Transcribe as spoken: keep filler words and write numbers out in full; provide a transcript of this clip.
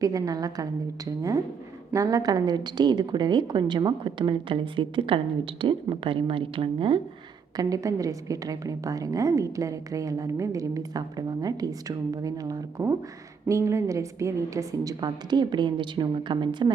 இதை நல்லா கலந்து விட்டுருங்க. நல்லா கலந்து விட்டுட்டு இது கூடவே கொஞ்சமாக கொத்தமல்லி தழை சேர்த்து கலந்து விட்டுட்டு நம்ம பரிமாறிக்கலாங்க. கண்டிப்பாக இந்த ரெசிபியை ட்ரை பண்ணி பாருங்கள். வீட்டில் இருக்கிற எல்லாருமே விரும்பி சாப்பிடுவாங்க. டேஸ்ட்டு ரொம்பவே நல்லாயிருக்கும். நீங்களும் இந்த ரெசிபியை வீட்டில் செஞ்சு பார்த்துட்டு எப்படி இருந்துச்சுன்னு உங்கள் கமெண்ட்ஸை.